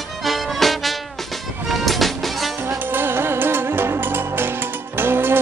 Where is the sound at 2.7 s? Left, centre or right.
Right.